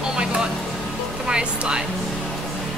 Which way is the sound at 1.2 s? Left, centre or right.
Centre.